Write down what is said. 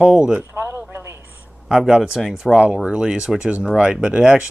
Hold it. Throttle release. I've got it saying throttle release, which isn't right, but it actually